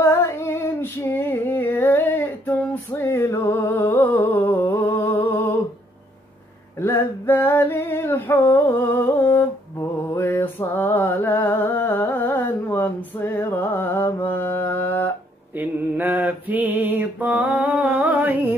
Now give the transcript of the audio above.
وإن شئتم صلوه لذ للحب وصالا وانصراما. إن في طيب.